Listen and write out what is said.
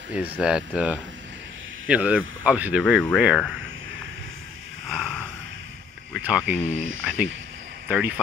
Is that, you know, they're very rare. We're talking, I think, 35.